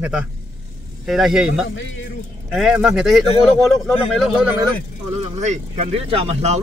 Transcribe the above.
Heta hei lai hei ma ma ngeta hei lo lo lo lo lang lo lo lang lo lo lang hei kan ril chama hlau.